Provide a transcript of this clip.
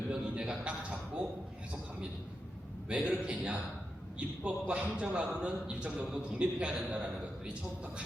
10명 이내가 딱 잡고 계속 갑니다. 왜 그렇게 했냐? 입법과 행정하고는 일정 정도 독립해야 된다는 것들이 처음부터.